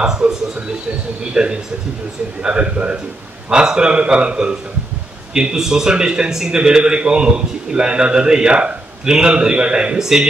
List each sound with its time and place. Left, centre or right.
0.0 s a sound: centre
1.3 s a man's voice: centre
9.9 s a man's voice: centre